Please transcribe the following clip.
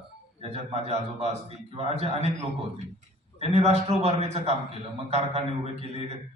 ज्याच्यात माझे आजोबा असतील किंवा असे अनेक लोक होते, त्यांनी राष्ट्र उभारणीचं काम केलं. मग कारखाने उभे केले.